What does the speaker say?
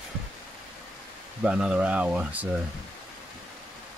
About another hour, so.